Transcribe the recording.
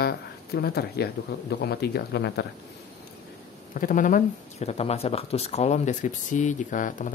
km ya, 2,3 km. Oke teman-teman, jika ada tambahan saya bakal tulis kolom deskripsi. Jika teman-teman